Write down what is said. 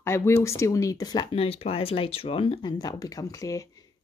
I will still need the flat nose pliers later on, and that will become clear.